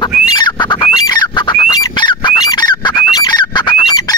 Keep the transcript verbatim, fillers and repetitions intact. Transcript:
(no speech)